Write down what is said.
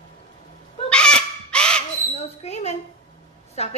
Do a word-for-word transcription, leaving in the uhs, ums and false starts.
Boop. Oh, no screaming. Stop it.